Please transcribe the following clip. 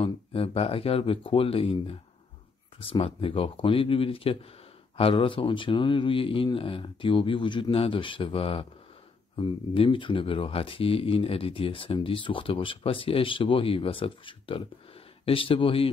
اگر به کل این قسمت نگاه کنید، می‌بینید که حرارت آنچنانی روی این DOB وجود نداشته و نمی‌تونه به راحتی این LED SMD سوخته باشه. پس یه اشتباهی وسط وجود داره. اشتباهی.